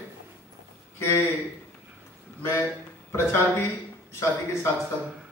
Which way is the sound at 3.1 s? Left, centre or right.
Left.